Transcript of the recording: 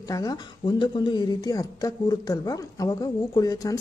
ಇಟ್ಟಾಗ ಒಂದಕ್ಕೊಂದು ಈ ರೀತಿ ಹತ್ತ ಕೂರುತ್ತಲ್ವ, ಅವಾಗ ಹೂ ಕೊಳೆಯೋ ಚಾನ್ಸ್.